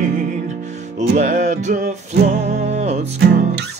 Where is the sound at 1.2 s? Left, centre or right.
Right.